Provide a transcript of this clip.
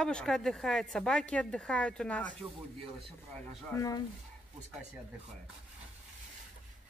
Бабушка отдыхает, собаки отдыхают у нас. А что будет делать? Все правильно, жарко. Ну. Пускай себе отдыхает.